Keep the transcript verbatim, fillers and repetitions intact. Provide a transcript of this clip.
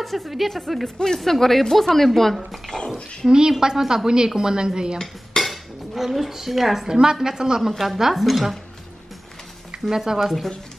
Ce să vedeți, ce să spuneți singur, e bun sau nu e bun? Mie îmi place mult abunei cum mănâncă ei. Eu nu știu ce e asta. Prima dată în viața lor mâncat, da, Sușa? În viața voastră.